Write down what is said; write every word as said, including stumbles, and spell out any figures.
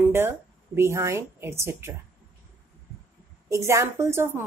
Under, behind, et cetera. Examples of